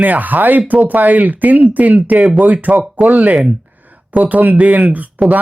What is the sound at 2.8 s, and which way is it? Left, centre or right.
Speech, centre.